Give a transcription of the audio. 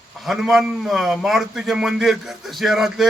हनुमान मारुतीचे मंदिर कर्जत शहरातले.